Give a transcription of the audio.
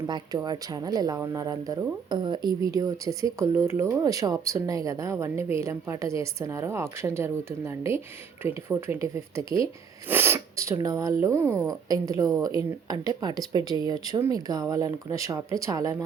Back to our channel. ఎలా ఉన్నారు అందరూ? ఈ వీడియో వచ్చేసి కొల్లూరులో షాప్స్ ఉన్నాయి కదా, అవన్నీ వేలం పాట చేస్తున్నారు. ఆక్షన్ జరుగుతుందండి 24, 25కి. ఉన్న వాళ్ళు ఇందులో అంటే పార్టిసిపేట్ చేయొచ్చు. మీకు కావాలనుకున్న షాప్ని చాలా.